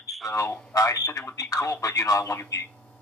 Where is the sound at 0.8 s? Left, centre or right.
Left.